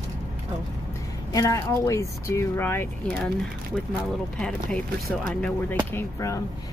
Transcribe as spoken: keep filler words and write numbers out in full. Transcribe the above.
Oh, and I always do write in with my little pad of paper so I know where they came from.